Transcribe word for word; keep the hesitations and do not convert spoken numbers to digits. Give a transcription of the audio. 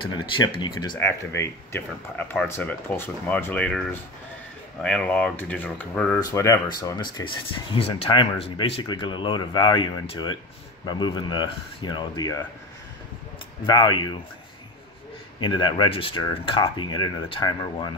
Into the chip, and you can just activate different parts of it, pulse width modulators, analog to digital converters, whatever. So in this case, it's using timers, and you basically going to load a value into it by moving the, you know, the uh, value into that register and copying it into the timer one.